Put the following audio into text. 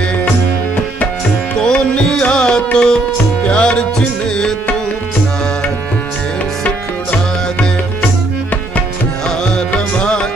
कोनिया तो प्यार चिने तू प्यार ने सिखड़ा दे। प्यार।